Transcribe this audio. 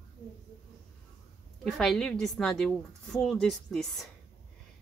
If I leave this now, they will full this place.